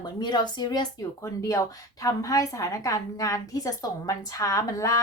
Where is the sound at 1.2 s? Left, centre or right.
Left.